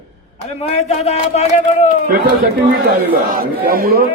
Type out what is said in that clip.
अरे महेश दादा, आप आगे बढ़ो. त्याच्यासाठी मी आलेलो आहे आणि त्यामुळं.